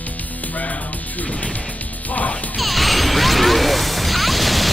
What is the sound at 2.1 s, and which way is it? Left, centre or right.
Music, left.